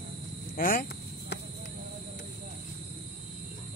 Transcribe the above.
हाँ।